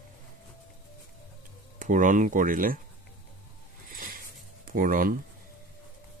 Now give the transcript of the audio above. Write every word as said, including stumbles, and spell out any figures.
পূৰণ কৰিলে পূৰণ।